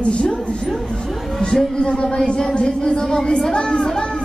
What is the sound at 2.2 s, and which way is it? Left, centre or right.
A child's voice, centre.